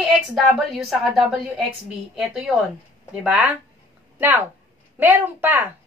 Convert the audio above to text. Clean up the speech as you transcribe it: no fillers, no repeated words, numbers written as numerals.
WXW saka WXB, ito yon, 'di ba? Now, meron pa.